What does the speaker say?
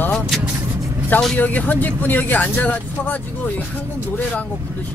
자, 우리 여기 현직분이 여기 앉아가지고 서가지고 한국 노래를 한 곡 부르시.